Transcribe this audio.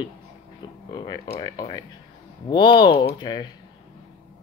Alright. Whoa, okay.